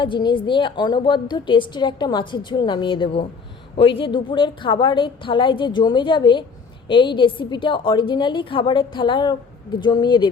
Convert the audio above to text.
জিনিস দিয়ে অনবদ্য টেস্টের একটা মাছের ঝোল নামিয়ে দেবো। ওই যে দুপুরের খাবারের থালায় যে জমে যাবে, এই রেসিপিটা অরিজিনালি খাবারের থালা জমিয়ে দেবে।